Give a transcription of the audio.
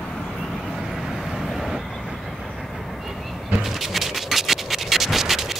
(no speech)